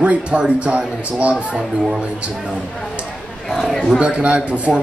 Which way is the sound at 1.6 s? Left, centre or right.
Centre.